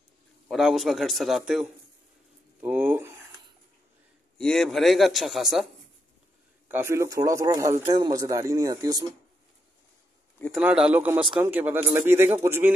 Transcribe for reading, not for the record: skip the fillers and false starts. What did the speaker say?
और आप उसका घट सजाते हो। तो ये भरेगा अच्छा खासा। काफ़ी लोग थोड़ा थोड़ा डालते हैं तो मज़ेदारी नहीं आती उसमें। इतना डालो कम से कम कि पता चला। अभी देखो कुछ भी।